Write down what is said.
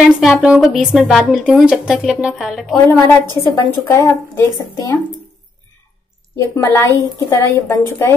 Friends, मैं आप लोगों को 20 मिनट बाद मिलती हूँ, जब तक के लिए अपना ख्याल रखें। ऑयल हमारा अच्छे से बन चुका है, आप देख सकते हैं ये एक मलाई की तरह ये बन चुका है।